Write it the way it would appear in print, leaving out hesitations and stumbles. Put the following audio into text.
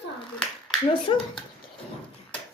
Nasıl?